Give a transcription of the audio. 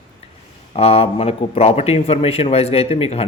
మనకు property information వైజ్గా అయితే మీకు.